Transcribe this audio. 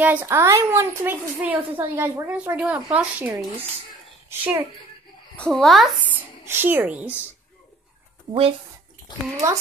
Guys, I wanted to make this video to tell you guys we're going to start doing a plus series. Plus series with plus.